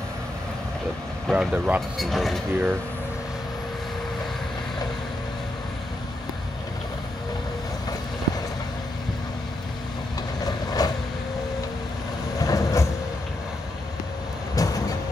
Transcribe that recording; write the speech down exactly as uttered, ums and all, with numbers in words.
The, around the rocks is over here.